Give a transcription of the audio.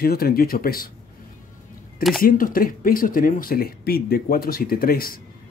238 pesos. 303 pesos tenemos el Speed de 473.